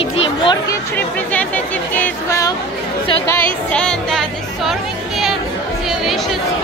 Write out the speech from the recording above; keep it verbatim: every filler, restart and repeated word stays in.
The mortgage representative here as well. So guys, and uh, the serving here, delicious.